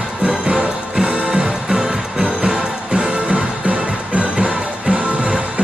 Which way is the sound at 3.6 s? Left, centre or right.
Right.